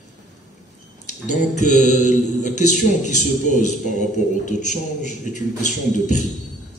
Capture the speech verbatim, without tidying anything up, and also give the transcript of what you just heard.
Donc, euh, la question qui se pose par rapport au taux de change est une question de prix.